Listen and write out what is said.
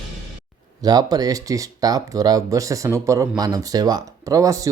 Rapar ST staff દ્વારા bus station ઉપર માનવ સેવા, પ્રવાસીઓ.